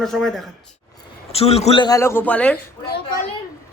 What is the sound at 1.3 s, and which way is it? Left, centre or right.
A man's voice, centre.